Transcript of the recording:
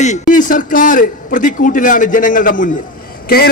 ഈ സർക്കാർ പ്രതിക്കൂട്ടിലാണ് ജനങ്ങളുടെ മുന്നിൽ.